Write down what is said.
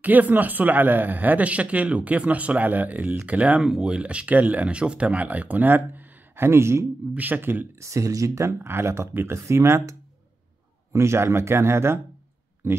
كيف نحصل على هذا الشكل وكيف نحصل على الكلام والأشكال اللي أنا شفتها مع الأيقونات؟ هنيجي بشكل سهل جدا على تطبيق الثيمات، ونيجي على المكان هذا.